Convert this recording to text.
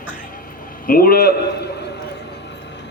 मूळ.